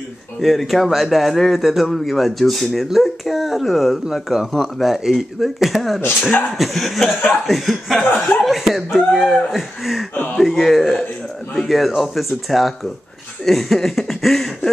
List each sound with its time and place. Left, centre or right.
0.4 s a man's voice: centre
8.0 s speech: left
8.5 s a man's voice: centre